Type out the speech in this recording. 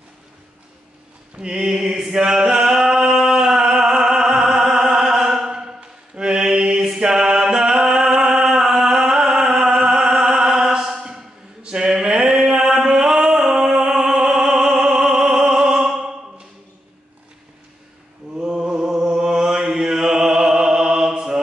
יתגדל ויתקדש שמיה רבא.